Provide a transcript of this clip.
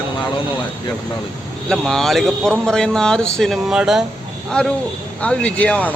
നാടകം ചേട്ടന്റെ ആള്. അല്ല, മാളികപ്പുറം പറയുന്ന ആ ഒരു സിനിമയുടെ ആ ഒരു വിജയമാണോ?